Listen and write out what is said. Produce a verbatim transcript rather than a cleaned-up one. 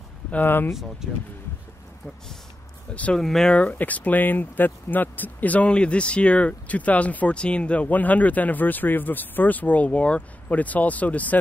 Um, Centième ou So the mayor explained that not is only this year, twenty fourteen, the one hundredth anniversary of the First World War, but it's also the